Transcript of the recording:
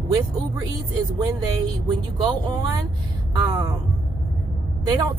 With Uber Eats is when you go on, they don't